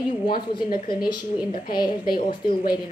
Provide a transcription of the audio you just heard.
You once was in the connection with in the past, they are still waiting.